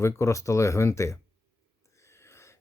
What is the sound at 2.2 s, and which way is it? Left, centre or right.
Wheeze, left.